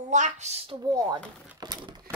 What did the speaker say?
Last one.